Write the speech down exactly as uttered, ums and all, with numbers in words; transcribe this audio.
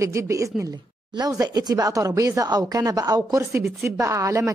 جديد بإذن الله. لو زقتي بقى ترابيزة أو كنبة أو كرسي بتسيب بقى علامة.